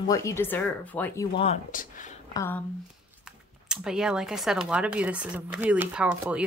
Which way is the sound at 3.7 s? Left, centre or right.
Centre.